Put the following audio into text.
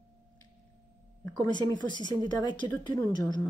È come se mi fossi sentita vecchia tutto in un giorno.